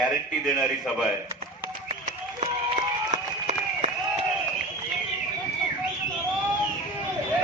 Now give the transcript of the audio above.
Guarantee देणारी सभा आहे.